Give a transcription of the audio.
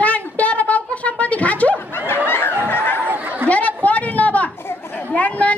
तेरो बाउको सम्पत्ति खान्छु। धेरै बढी नभए बिहान।